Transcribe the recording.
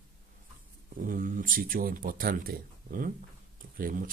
Un sitio importante.